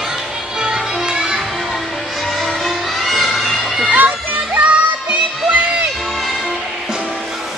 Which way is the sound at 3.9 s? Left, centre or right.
Right.